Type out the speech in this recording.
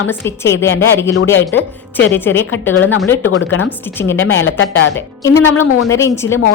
നമ്മൾ സ്റ്റിച്ച് ചെയ്തതിന്റെ അരികിലൂടെയായിട്ട് ചെറിയ ചെറിയ കട്ടുകൾ നമ്മൾ ഇട്ട് കൊടുക്കണം, സ്റ്റിച്ചിങ്ങിന്റെ മേലെ തട്ടാതെ. ഇനി നമ്മൾ 3.5 ഇഞ്ചിൽ.